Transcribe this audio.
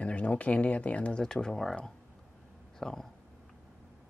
And there's no candy at the end of the tutorial. So.